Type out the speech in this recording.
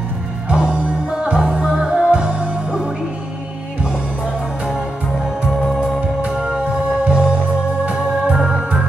엄마 엄마 우리 엄마.